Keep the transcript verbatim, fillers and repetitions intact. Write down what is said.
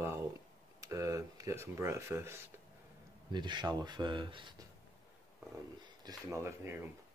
Out, uh, get some breakfast. Need a shower first. Um, just in my living room.